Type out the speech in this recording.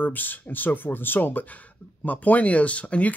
and so forth and so on. But my point is, and you